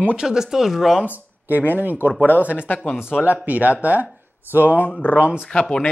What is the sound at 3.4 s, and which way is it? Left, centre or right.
Speech, right.